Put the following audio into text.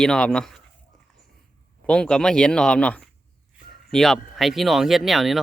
เนาะครับเนาะ ผมก็มาเห็นเนาะครับเนาะ นี่ครับ ให้พี่น้องเฮ็ดแนวนี้เนาะ